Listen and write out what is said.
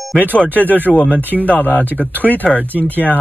没错，这就是我们听到的这个 Twitter 今天。